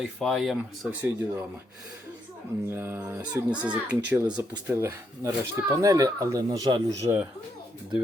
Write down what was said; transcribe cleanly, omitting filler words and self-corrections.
Wi-Fi, со всією ділами. Сьогодні це закінчили, запустили нарешті панелі, але, на жаль, уже.